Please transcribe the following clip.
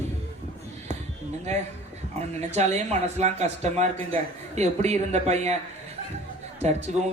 என்னங்க, அவன் நினைச்சாலே மனசுலாம் கஷ்டமா இருக்குங்க. எப்படி இருந்த பையன் சர்ச்சுக்கும்.